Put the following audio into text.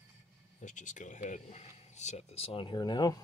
Let's just go ahead and set this on here now.